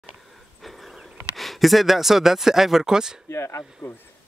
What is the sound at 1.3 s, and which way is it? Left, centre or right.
Speech, centre.